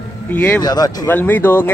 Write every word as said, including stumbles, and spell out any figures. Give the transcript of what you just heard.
ये ज़्यादा अच्छी। वलमी डॉग।